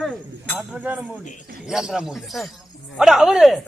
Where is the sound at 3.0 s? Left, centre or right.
Centre.